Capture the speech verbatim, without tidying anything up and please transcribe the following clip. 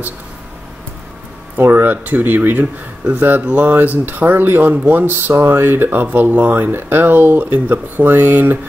Or a two D region, that lies entirely on one side of a line L in the plane.